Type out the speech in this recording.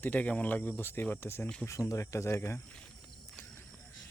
এটা কেমন লাগবে বুঝতেই পারতেছেন, খুব সুন্দর একটা জায়গা।